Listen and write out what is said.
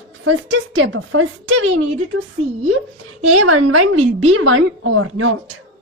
First step, first we need to see A11 will be 1 or not.